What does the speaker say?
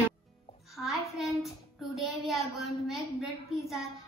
Hi friends, today we are going to make bread pizza.